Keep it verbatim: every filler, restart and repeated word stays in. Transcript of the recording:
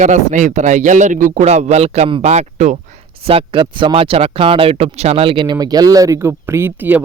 ಸ್ನೇಹಿತರ, ಎಲ್ಲರಿಗೂ ಕೂಡ welcome back to ಸಖತ್ ಸಮಾಚಾರ ಕನ್ನಡ ಯೂಟ್ಯೂಬ್ ಚಾನಲ್ಗೆ. ನಿಮಗೆಲ್ಲರಿಗೂ ಪ್ರೀತಿಯ.